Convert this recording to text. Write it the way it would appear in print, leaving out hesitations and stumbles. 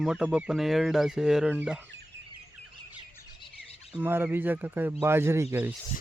મોટા બાપાને એરડા છે, એરંડા. મારા બીજા કાકાએ બાજરી કરી છે.